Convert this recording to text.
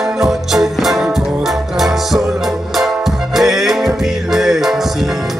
Noche me encontraba solo en mi humilde casita.